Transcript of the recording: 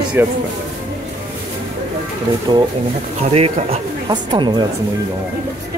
しいやつだ。これと、なんかカレーか、あ、パスタのやつもいいな。